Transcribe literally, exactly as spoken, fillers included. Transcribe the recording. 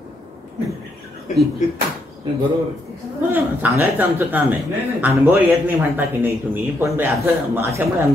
नाही, बरोबर आहे. हो, सांगायचं आमचं काम आहे. नाही, नाही. अनुभव येत नाही म्हणता की नाही तुम्ही, पण असं अशामुळे.